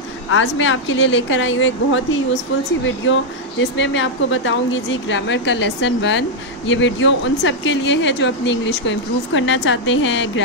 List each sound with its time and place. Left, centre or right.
0.3 s speech: left
3.1 s speech: left